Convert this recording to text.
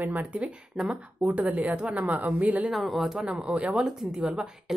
ಏನು ಮಾಡ್ತೀವಿ, ನಮ್ಮ ಊಟದಲ್ಲಿ ಅಥವಾ ನಮ್ಮ ಮೀಲಲ್ಲಿ ನಾವು ಅಥವಾ ನಮ್ಮ ಯಾವಾಗಲೂ ತಿಂತೀವಲ್ವ.